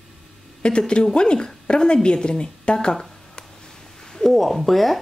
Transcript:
Этот треугольник равнобедренный, так как ОБ